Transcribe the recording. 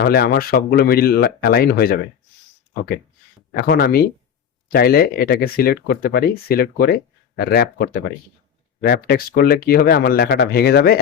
তাহলে আমার সবগুলো মিডিল অ্যালাইন হয়ে যাবে। ওকে, এখন আমি চাইলে এটাকে সিলেক্ট করতে পারি, সিলেক্ট করে র্যাপ করতে পারি। র্যাপ টেক্সট করলে কি হবে, আমার লেখাটা ভেঙে যাবে।